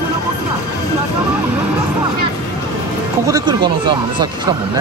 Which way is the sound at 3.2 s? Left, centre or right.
Centre.